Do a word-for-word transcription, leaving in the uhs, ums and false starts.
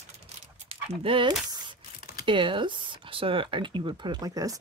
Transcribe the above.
This is, so you would put it like this.